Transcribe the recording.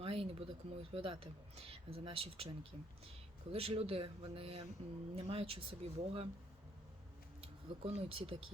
І не буде кому відповідати за наші вчинки. Коли ж люди, вони, не маючи в собі Бога, виконують всі такі.